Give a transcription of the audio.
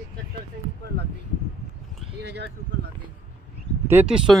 चक्कर से ऊपर लग गई, 3000 से ऊपर लग गई। 3300।